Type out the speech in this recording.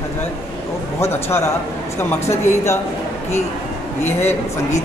जाए तो बहुत अच्छा रहा। इसका मकसद यही था कि ये है संगीत।